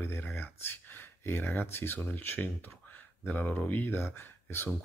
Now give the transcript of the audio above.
Dei ragazzi, e i ragazzi sono il centro della loro vita e sono.